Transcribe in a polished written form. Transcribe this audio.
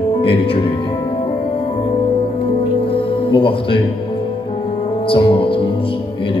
Ergün idi. Bu vaxtı cəmaatımız, el.